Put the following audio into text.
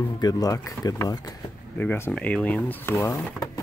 Good luck, good luck. They've got some aliens as well.